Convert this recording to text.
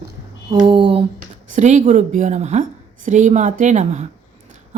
ఓం శ్రీ గురుభ్యో నమః. శ్రీమాత్రే నమః.